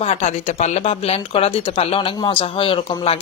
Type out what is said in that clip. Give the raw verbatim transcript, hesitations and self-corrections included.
বাটা দিতে পারলে বা ব্লেন্ড করা দিতে পারলে অনেক মজা হয়, ওরকম লাগে।